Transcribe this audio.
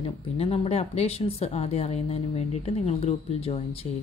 പിന്നെ നമ്മുടെ അപ്ഡേഷൻസ് ആദ്യം അറിയുന്നതിന് വേണ്ടിയിട്ട് നിങ്ങൾ ഗ്രൂപ്പിൽ ജോയിൻ ചെയ്യുക.